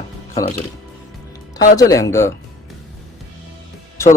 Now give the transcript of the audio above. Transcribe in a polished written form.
看到这里，它的这两个车。